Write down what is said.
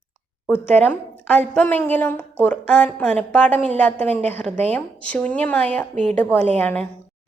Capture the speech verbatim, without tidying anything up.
ഉത്തരം: അല്പമെങ്കിലും ഖുർആൻ മനഃപാഠമില്ലാത്തവന്റെ ഹൃദയം ശൂന്യമായ വീട് പോലെയാണ്.